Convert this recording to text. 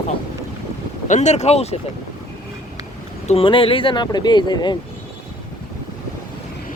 અંદર ખાવું છે તારે? તું મને લઈ જા ને, આપણે બે જઈએ.